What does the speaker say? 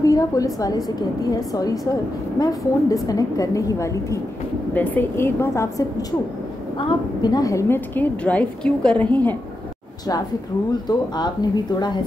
Abira police वाले से कहती है, सॉरी सर, मैं फ़ोन डिस्कनेक्ट करने ही वाली थी। वैसे एक बात आपसे पूछूं, आप बिना हेलमेट के ड्राइव क्यों कर रहे हैं? ट्रैफिक रूल तो आपने भी तोड़ा है।